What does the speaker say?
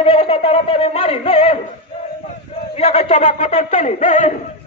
Bebostha taratari marinai. Yakai choba kotor cholinai.